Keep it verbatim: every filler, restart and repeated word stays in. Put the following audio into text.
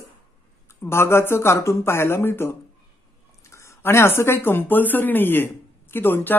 भागाचं कार्टून पाहायला मिळतं. आणि असं काही कंपल्सरी नाहीये की दोन चार.